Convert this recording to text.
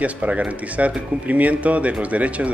Para garantizar el cumplimiento de los derechos.